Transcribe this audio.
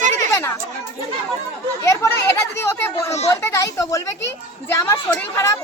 দিবে না। এরপরে এটা যদি ওকে বলতে যাই তো বলবে কি যে আমার শরীর খারাপ।